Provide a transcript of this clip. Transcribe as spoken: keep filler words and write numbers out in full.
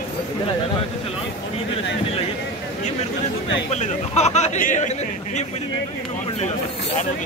इधर आ जाना। चला और ये भी अच्छी नहीं लगी, ये मेरे को दे दो, मैं ऊपर ले जाता। ये ये मुझे दे दो, ये मैं ऊपर ले जाता।